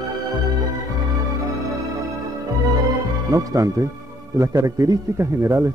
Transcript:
No obstante, de las características generales